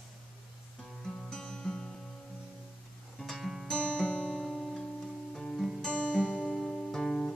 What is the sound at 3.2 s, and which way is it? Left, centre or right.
Music, centre.